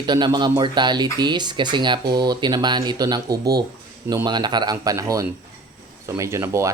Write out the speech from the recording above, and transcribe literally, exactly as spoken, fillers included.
Ito na mga mortalities kasi nga po tinamaan ito ng ubo nung mga nakaraang panahon. So medyo nabawasan.